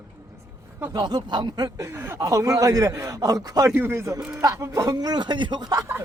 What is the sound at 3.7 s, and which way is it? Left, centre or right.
Speech, right.